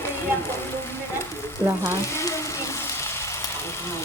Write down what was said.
เหรอคะ